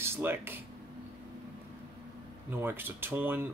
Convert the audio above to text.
Slick. No extra towing.